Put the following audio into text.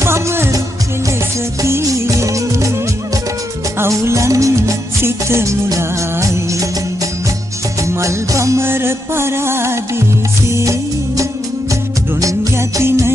බමරු එලෙස කීවේ අවුලන්න සිත මුලාවේ මල් බමර පරාදීසේ රොන් යතින.